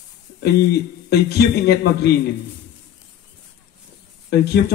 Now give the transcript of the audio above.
Ei khiam inget makri nin. Ei khiam.